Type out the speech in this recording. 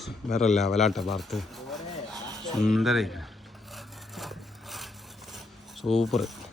വേറെ ലെവലാട്ടോ പാർത്ത്, സുന്ദരായി, സൂപ്പർ.